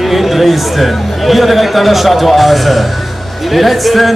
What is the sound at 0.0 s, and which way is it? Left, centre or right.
A man's voice, centre.